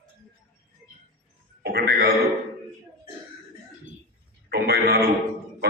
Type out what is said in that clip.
ఒకటే కాదు, 94.